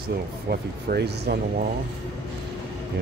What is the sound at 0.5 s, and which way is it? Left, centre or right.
Speech, right.